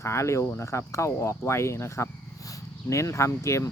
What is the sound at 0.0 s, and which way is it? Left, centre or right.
Speech, left.